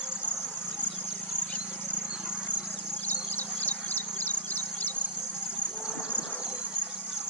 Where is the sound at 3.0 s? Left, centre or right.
Left.